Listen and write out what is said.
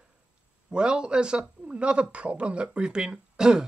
Well, there's another problem that we've been